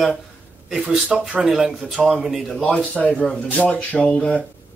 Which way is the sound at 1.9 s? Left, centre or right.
Centre.